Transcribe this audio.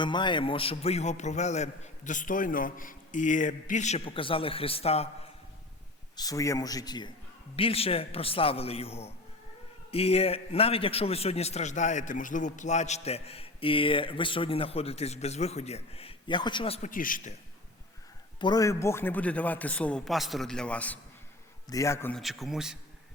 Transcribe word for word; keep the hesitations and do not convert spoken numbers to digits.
Ми маємо, щоб ви його провели достойно і більше показали Христа в своєму житті, більше прославили Його. І навіть якщо ви сьогодні страждаєте, можливо, плачете, і ви сьогодні знаходитесь в безвиході, я хочу вас потішити. Порою Бог не буде давати слово пастору для вас, диякону чи комусь.